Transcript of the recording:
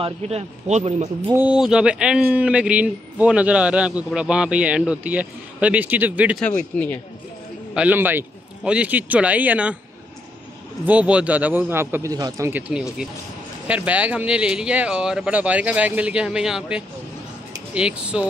Market है, बहुत बड़ी मार्केट। वो जहाँ पे एंड में ग्रीन वो नज़र आ रहा है आपको कपड़ा, वहाँ पे ये एंड होती है। मतलब इसकी जो विड्थ है वो इतनी है लंबाई, और इसकी चौड़ाई है ना वो बहुत ज़्यादा, वो मैं आपको अभी दिखाता हूँ कितनी होगी। खैर बैग हमने ले लिया है और बड़ा भारी का बैग मिल गया हमें यहाँ पे। एक सौ।